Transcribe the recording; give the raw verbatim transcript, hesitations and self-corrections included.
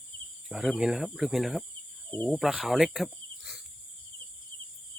อ่าเริ่มเห็นแล้วครับ เริ่มเห็นแล้วครับโอ้ปลาขาวเล็กครับ